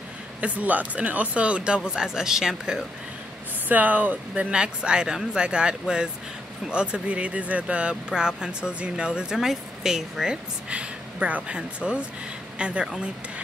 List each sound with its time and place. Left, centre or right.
0.4 s speech: right; by 2.8 s centre
3.6 s speech: right
4.5 s speech: centre
10.7 s a woman's voice: right